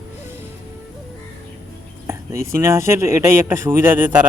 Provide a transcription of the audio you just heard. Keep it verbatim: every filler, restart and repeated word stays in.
এই চীনা হাঁসের এটাই একটা সুবিধা যে তারা।